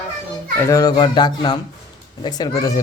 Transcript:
এটা হলো ডাক নাম, দেখছেন কোথায়?